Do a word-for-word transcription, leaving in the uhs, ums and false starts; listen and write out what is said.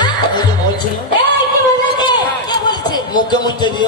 ওই যে বলছিল। এই কি বলছে? কে বলছে? মুখে মুখে দিও।